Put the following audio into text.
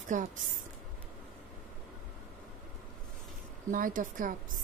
Cups, Knight of Cups.